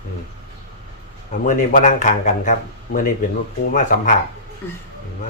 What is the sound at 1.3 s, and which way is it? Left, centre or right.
Speech, left.